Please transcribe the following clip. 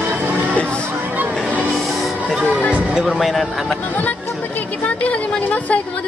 Aduh, ini permainan anak. まもなくカップケーキパーティー始まります。最後まで。